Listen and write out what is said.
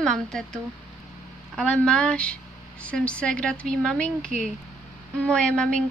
Nemám tetu. Ale máš, jsem ségra tvý maminky. Moje maminka.